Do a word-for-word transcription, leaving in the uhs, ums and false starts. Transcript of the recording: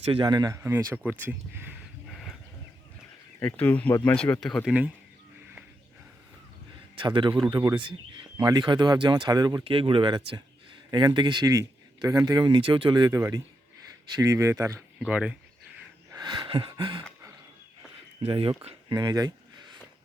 সে জানে না আমি এসব করছি। একটু বদমাইশি করতে ক্ষতি নেই। ছাদের ওপর উঠে পড়েছি। মালিক হয়তো ভাবছে আমার ছাদের ওপর কে ঘুরে বেড়াচ্ছে। এখান থেকে সিঁড়ি, তো এখান থেকে আমি নিচেও চলে যেতে পারি সিঁড়ি বেয়ে তার ঘরে। যাই হোক, নেমে যাই।